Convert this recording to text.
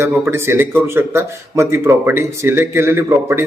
Property select करू शकता. मग ती प्रॉपर्टी सिलेक्ट केलेली प्रॉपर्टी.